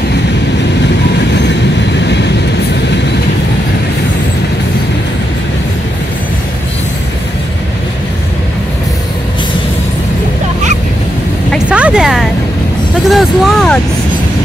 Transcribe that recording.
I saw that. Look at those logs.